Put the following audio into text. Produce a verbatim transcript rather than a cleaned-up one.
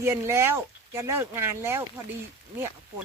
เย็นแล้วจะเลิกงานแล้วพอดีเนี่ยฝน